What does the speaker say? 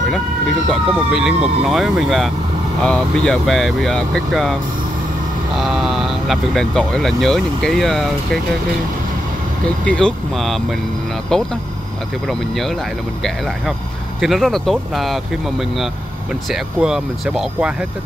Đó, đi xưng tội có một vị linh mục nói với mình là bây giờ về, bây giờ cách làm việc đền tội là nhớ những cái ký ức mà mình tốt đó, thì bắt đầu mình nhớ lại là mình kể lại không, thì nó rất là tốt là khi mà mình sẽ bỏ qua hết tất.